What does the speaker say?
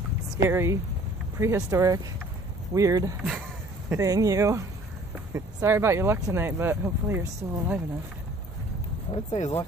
Scary, prehistoric, weird thing, you. Sorry about your luck tonight, but hopefully you're still alive enough. I would say his luck.